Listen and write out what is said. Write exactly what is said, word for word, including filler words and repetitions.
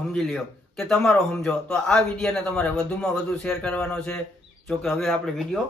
સમજી લ્યો કે તમારો સમજો, તો આ વિડીયોને તમારે વધુમાં વધુ શેર કરવાનો છે. જો કે હવે આપણે વિડીયો.